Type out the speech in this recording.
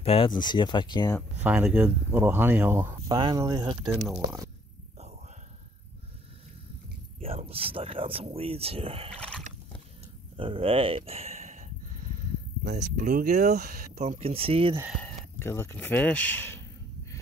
Pads and see if I can't find a good little honey hole. Finally hooked into one. Oh, got him stuck on some weeds here. All right. Nice bluegill, pumpkin seed, good looking fish.